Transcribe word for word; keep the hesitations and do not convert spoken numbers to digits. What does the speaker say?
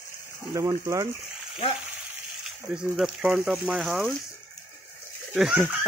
Lemon plant. Yeah. This is the front of my house.